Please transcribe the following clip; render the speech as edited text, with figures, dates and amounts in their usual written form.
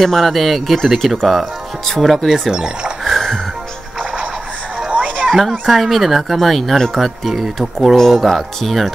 手間でゲットできるか、超楽ですよね。何回目で仲間になるかっていうところが気になる。